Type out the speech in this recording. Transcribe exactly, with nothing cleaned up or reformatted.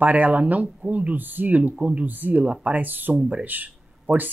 Para ela não conduzi-lo, conduzi-la para as sombras. Pode ser.